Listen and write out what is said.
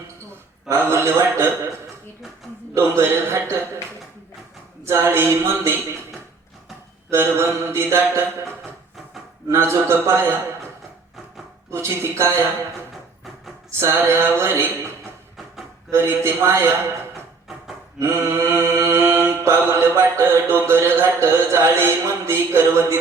पाऊल वाट डोंगर घाट, जाळी मंदी करवंदी दाट, नाजूक पाया तुझी ती काया, साऱ्यावरी करीते माया. पाऊल वाट डोंगर घाट, जाळी मंदी करवंदी.